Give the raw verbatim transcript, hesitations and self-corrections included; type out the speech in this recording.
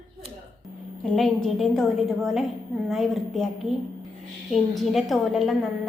എല്ലാ ഇഞ്ചിയുടെയും തോല് ഇതുപോലെ നന്നായി വൃത്തിയാക്കി ഇഞ്ചിന്റെ തോലെല്ലാം നന്നായി.